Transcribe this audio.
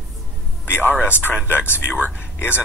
The RS Trendex viewer is an